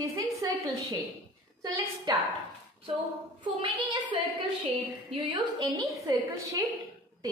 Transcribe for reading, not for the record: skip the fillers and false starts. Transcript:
Is in circle shape. So let's start. So for making a circle shape, you use any circle shaped.